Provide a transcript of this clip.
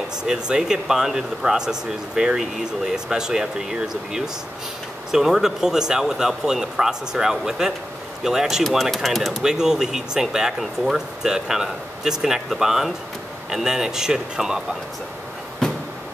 Is they get bonded to the processors very easily, especially after years of use. So in order to pull this out without pulling the processor out with it, you'll actually want to kind of wiggle the heatsink back and forth to kind of disconnect the bond, and then it should come up on its own.